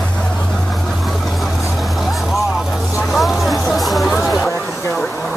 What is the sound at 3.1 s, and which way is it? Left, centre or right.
Vehicle, centre.